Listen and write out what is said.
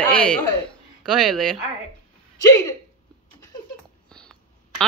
All right, go ahead. Go ahead, Leah. All right. Cheated.